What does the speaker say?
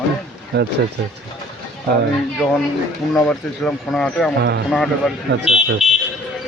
আচ্ছা আচ্ছা আচ্ছা। আমি যখন পূর্ণাবাড়িতে ছিলাম খোনাহাটে, আমার খোনাহাটে বাড়ি ছিল। আচ্ছা আচ্ছা আচ্ছা।